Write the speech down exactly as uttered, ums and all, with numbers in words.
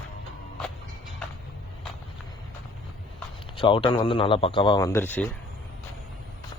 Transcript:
So Houghton வந்து நல்லா பக்காவாக வந்துருச்சு.